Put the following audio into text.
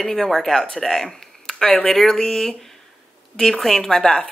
Didn't even work out today. I literally deep cleaned my bathroom.